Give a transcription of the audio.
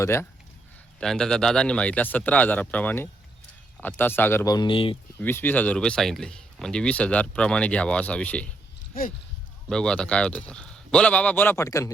होत्या. त्यानंतर त्या दादांनी मागितल्या 17,000प्रमाणे. आता सागर भाऊंनी 20-20 हजार रुपये सांगितले, म्हणजे 20,000 प्रमाणे घ्यावा असा विषय. बघू आता काय होतं. तर बोला बाबा, बोला पटकन.